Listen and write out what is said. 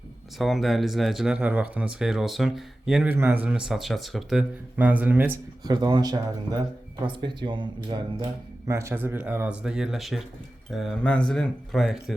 Salam dəyərli izləyicilər, hər vaxtınız xeyir olsun. Yeni bir mənzilimiz satışa çıxıbdır. Mənzilimiz Xırdalan şəhərində, prospekt yolunun üzərində, mərkəzi bir ərazidə yerləşir. Mənzilin proyekti.